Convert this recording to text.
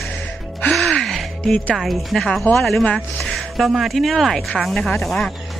ดีใจนะคะ เพราะว่าอะไรรู้ไหม เรามาที่นี่หลายครั้งนะคะ แต่ว่า